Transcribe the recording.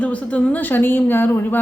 ദിവസത്തിൽ നിന്ന് ശനിയും ഞായറും.